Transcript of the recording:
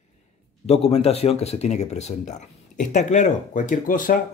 Documentación que se tiene que presentar. ¿Está claro? Cualquier cosa.